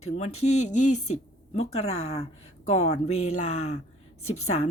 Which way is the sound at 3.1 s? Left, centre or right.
Left.